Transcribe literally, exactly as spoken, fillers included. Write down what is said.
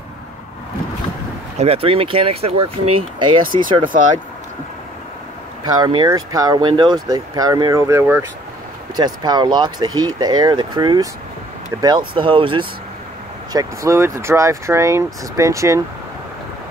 I've got three mechanics that work for me, A S E certified. Power mirrors, power windows, the power mirror over there works. We test the power locks, the heat, the air, the cruise, the belts, the hoses. Check the fluids, the drivetrain, suspension.